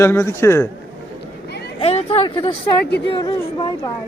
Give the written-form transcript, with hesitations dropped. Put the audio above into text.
Gelmedi ki. Evet arkadaşlar, gidiyoruz. Bay bay.